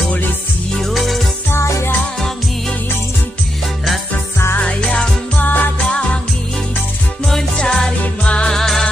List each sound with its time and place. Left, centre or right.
0.7 s music: centre
1.5 s music: left
4.6 s music: centre
5.4 s music: left
7.2 s music: centre
8.5 s music: centre